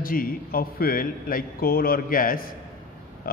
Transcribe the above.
Of fuel like coal or gas.